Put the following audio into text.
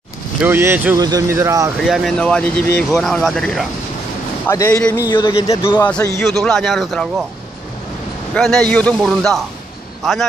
주 예수 그리스도를 믿으라. 그리하면 너와 네 집이 구원함을 받으리라. 아, 내 이름이 이효덕인데 누가 와서 이효덕을 아냐 그러더라고. 그러니까 내 이효덕 모른다. 아냐.